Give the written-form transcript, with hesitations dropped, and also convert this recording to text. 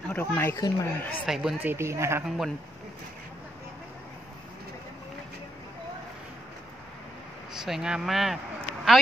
เอาดอกไม้ขึ้นมาใส่บนเจดีย์นะคะ ข้างบน สวยงามมาก เอา